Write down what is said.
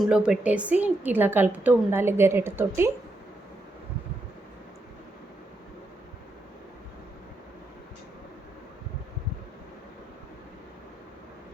లో పెట్టేసి ఇలా కలుపుతూ ఉండాలి గరిటెతోటి.